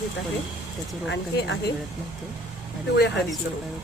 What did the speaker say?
घेत आहे. पण त्याचं रोप काही आणि हे आहे मिळत नव्हतं. आणि आज पिवळ्या हळदीचं रोप. योगायोग.